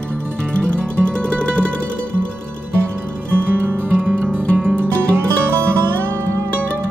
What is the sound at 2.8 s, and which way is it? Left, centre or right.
Music, right.